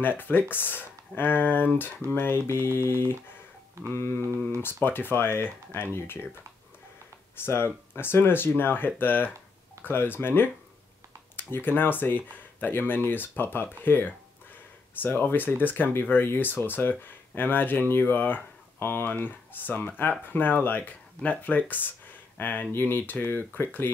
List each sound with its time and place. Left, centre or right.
0.2 s speech: left
3.9 s mantra: left
4.6 s speech: left
7.3 s speech: left